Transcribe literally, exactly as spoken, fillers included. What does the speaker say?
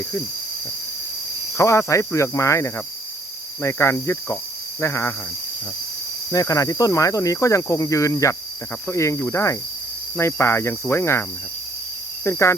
ขึ้น เขาอาศัยเปลือกไม้นะครับ ในการยึดเกาะและหาอาหารนะครับ ในขณะที่ต้นไม้ต้นนี้ก็ยังคงยืนหยัดนะครับ ตัวเองอยู่ได้ ในป่าอย่างสวยงามนะครับ เป็นการ